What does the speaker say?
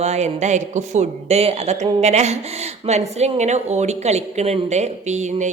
എന്തായിരിക്കും ഫുഡ്, അതൊക്കെ ഇങ്ങനെ മനസ്സിലിങ്ങനെ ഓടിക്കളിക്കണുണ്ട്. പിന്നെ.